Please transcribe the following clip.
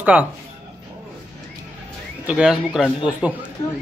का तो gas book करानी थी दोस्तों।